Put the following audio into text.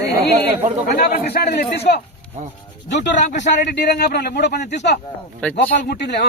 రంగాపురం కృష్ణారెడ్డి తీసుకో. జుట్టు రామకృష్ణారెడ్డి డి రంగాపురం మూడో పందెం తీసుకో. గోపాల్ ముట్టిందిలే.